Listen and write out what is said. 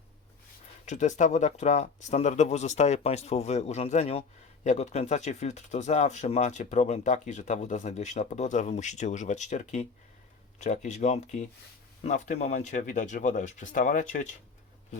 Czy to jest ta woda, która standardowo zostaje Państwu w urządzeniu? Jak odkręcacie filtr, to zawsze macie problem taki, że ta woda znajduje się na podłodze, a Wy musicie używać ścierki czy jakiejś gąbki. No a w tym momencie widać, że woda już przestała lecieć.